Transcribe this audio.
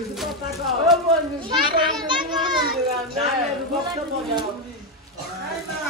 কথা কও।